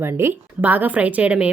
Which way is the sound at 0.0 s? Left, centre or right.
Right.